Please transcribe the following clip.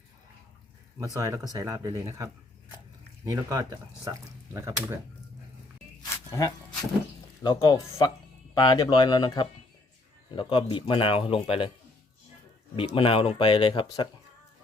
มาซอยแล้วก็ใส่ลาบได้เลยนะครับ นี้แล้วก็จะสับนะครับเพื่อนๆนะฮะ เราก็ฟักปลาเรียบร้อยแล้วนะครับ แล้วก็บีบมะนาวลงไปเลย บีบมะนาวลงไปเลยครับ สัก